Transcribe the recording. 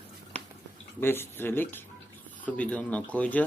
5 litrelik su bidonuna koyacağız.